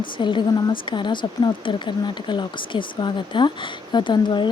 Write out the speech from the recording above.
ಎಲ್ರಿಗೂ ನಮಸ್ಕಾರ. ಸ್ವಪ್ನ ಉತ್ತರ ಕರ್ನಾಟಕ ಲಾಗ್ಸ್ಗೆ ಸ್ವಾಗತ. ಇವತ್ತೊಂದು ಒಳ್ಳೆ.